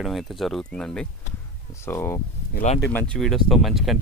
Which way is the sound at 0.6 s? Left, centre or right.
Centre.